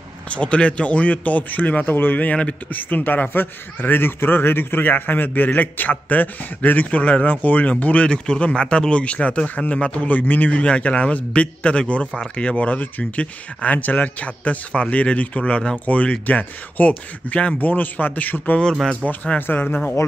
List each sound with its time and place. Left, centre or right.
0.3 s a man's voice: left
10.1 s a man's voice: left